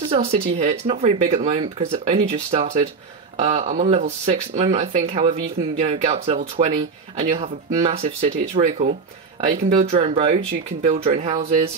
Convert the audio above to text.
This is our city here. It's not very big at the moment because I've only just started. I'm on level 6 at the moment, I think. However, you can, you know, get up to level 20 and you'll have a massive city. It's really cool. You can build your own roads, you can build your own houses.